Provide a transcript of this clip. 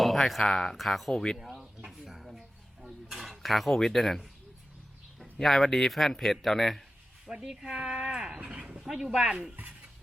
มุนไพรขาโควิด ขาโควิดด้วยนั่น ยายหวัดดีแฟนเพจเจ้าแน่ สวัสดีค่ะ มาอยู่บ้าน